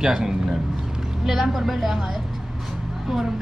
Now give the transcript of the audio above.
¿Qué hacen el dinero? Le dan por ver, le dan a este. Por